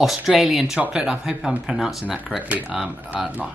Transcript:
Australian chocolate. I hope I'm pronouncing that correctly. Not